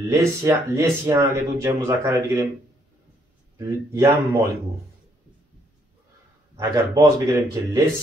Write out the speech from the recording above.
Les siens اگر جمع مذکر بگیریم، یم مال او. اگر باز بگیریم که les.